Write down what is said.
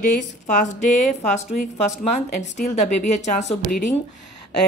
Days, first day, first week, first month, and still the baby has chance of bleeding.